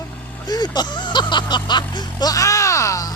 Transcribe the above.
Ah!